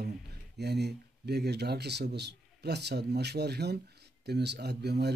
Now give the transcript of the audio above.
یعنی بیٚیہِ گژھِ ڈاکٹر صٲبَس پرٛٮ۪تھ ساتہٕ مشوَرٕ ہیوٚن، تٔمِس اَتھ بٮ۪مارِ۔